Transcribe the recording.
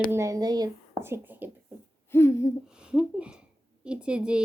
Yorumlarında şaka yapıyorum. İçeceği.